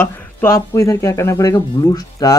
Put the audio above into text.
तो आपको इधर क्या करना पड़ेगा, ब्लू स्टार।